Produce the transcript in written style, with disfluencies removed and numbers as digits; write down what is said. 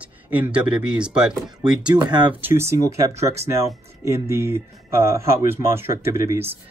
in WWEs, but we do have two single cab trucks now in the Hot Wheels Monster Truck WWEs.